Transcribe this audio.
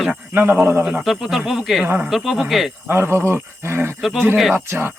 না না, বলা যাবে না। তোর প্রভুকে, তোর প্রভুকে, আমার বাবু তোর প্রভুকে। জিনের বাচ্চা।